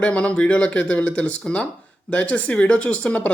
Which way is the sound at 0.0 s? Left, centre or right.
Centre.